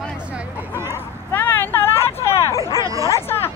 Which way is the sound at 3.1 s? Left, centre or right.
Left.